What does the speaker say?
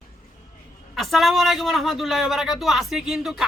আসসালামু আলাইকুম রহমতুল্লাহ বারাকাতু। আজকে কিন্তু